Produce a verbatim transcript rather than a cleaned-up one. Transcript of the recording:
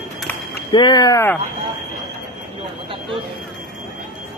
Yeah.